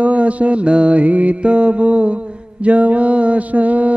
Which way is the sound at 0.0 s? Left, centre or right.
Right.